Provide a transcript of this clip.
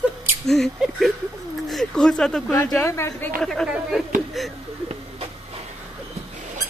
कोसा तो खुल जा। बैठने के चक्कर में।